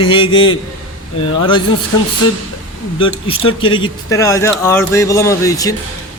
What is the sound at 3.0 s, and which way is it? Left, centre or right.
A man's voice, centre.